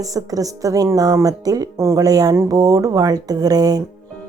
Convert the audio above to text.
இயேசு கிறிஸ்துவின் நாமத்தில் உங்களை அன்போடு வாழ்த்துகிறேன்.